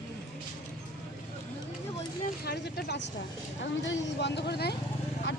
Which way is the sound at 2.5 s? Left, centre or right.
Left.